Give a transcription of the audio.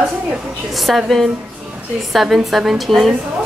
7:17.